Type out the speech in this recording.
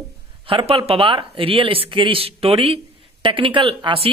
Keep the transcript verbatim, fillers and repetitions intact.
Harpal Pawar, real scary story, technical Ashish.